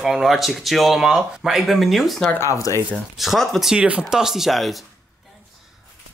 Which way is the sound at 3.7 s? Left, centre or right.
Centre.